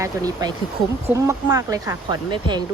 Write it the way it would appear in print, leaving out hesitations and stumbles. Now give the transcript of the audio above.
ตัวนี้ไปคือคุ้มคุ้มมาก ๆ เลยค่ะ ผ่อนไม่แพง